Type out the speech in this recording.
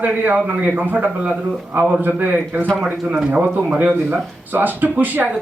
ಅವ್ರು ನನಗೆ ಕಂಫರ್ಟಬಲ್ ಆದರು. ಅವ್ರ ಜೊತೆ ಕೆಲಸ ಮಾಡಿದ್ದು ನಾನು ಯಾವತ್ತೂ ಮರೆಯೋದಿಲ್ಲ. ಸೊ ಅಷ್ಟು ಖುಷಿ ಆಗುತ್ತೆ.